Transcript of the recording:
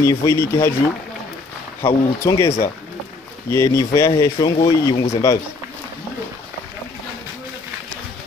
Niveau ili ike hadju, hautsongeza ye niveau yahe shongo ipvunguze mbapvi.